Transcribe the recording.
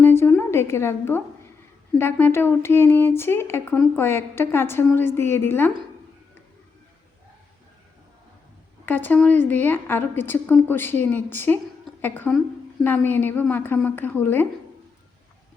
জন্য ডেকে রাখবো। ঢাকনাটা উঠিয়ে নিয়েছি। এখন কয়েকটা কাঁচামরিচ দিয়ে দিলাম। কাঁচামরিচ দিয়ে আরও কিছুক্ষণ কষিয়ে নিচ্ছি। এখন নামিয়ে নেব মাখা মাখা হলে।